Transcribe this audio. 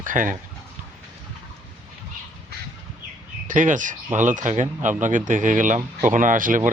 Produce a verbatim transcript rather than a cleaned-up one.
খাই নেবেন। ঠিক আছে, ভালো থাকেন। আপনাকে দেখে গেলাম, কখনো আসলে পরে।